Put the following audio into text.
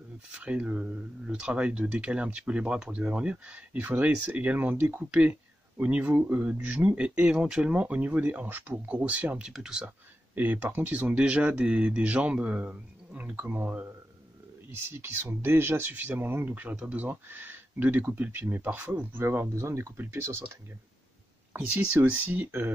ferait le travail de décaler un petit peu les bras pour les agrandir. Il faudrait également découper au niveau du genou et éventuellement au niveau des hanches pour grossir un petit peu tout ça. Et par contre, ils ont déjà des jambes ici qui sont déjà suffisamment longues, donc il n'y aurait pas besoin de découper le pied. Mais parfois, vous pouvez avoir besoin de découper le pied sur certaines gammes. Ici, c'est aussi